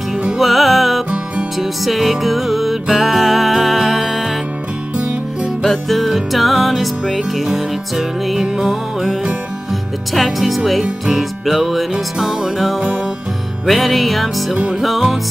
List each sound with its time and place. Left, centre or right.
0.4 s music: centre
4.9 s music: right
5.6 s music: centre
10.1 s music: centre